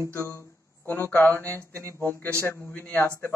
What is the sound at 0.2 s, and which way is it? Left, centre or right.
A man's voice, left.